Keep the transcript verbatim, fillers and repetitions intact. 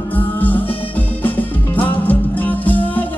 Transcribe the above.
มา ถ้าคนรักเธอ